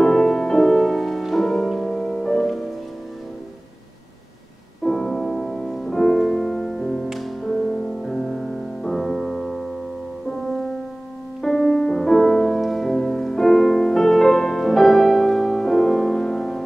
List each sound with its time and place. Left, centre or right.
0.0 s music: centre
4.8 s music: centre